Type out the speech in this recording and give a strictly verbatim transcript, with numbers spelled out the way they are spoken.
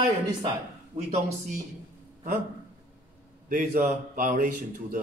And this side, we don't see, huh? There is a violation to the.